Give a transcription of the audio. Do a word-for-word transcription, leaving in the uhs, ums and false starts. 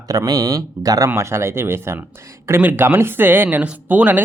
మాత్రమే గరం మసాలా అయితే వేశాను. ఇక్కడ మీరు గమనిస్తే నేను స్పూన్ అనేది.